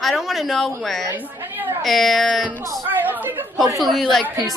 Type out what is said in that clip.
I don't want to know when, and hopefully like peace.